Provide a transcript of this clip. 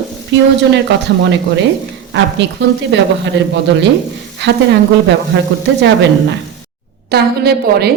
প্রিয়জনের কথা মনে করে আপনি খুন্তি ব্যবহারের বদলে হাতের আঙ্গুল ব্যবহার করতে যাবেন না, তাহলে পরে।